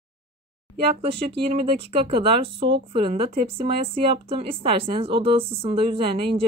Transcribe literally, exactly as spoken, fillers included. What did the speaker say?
Yaklaşık yirmi dakika kadar soğuk fırında tepsi mayası yaptım. İsterseniz oda ısısında üzerine ince